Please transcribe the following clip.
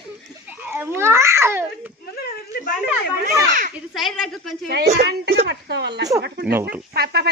ఇది సైడ్ రాక కొంచెం. సైలెంట్గా పట్టుకోవాలి. నవ్వురు.